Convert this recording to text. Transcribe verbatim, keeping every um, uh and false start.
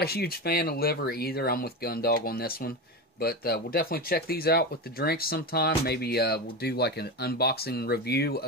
A huge fan of liver either. I'm with Gundog on this one. But uh, we'll definitely check these out with the drinks sometime. Maybe uh, we'll do like an unboxing review.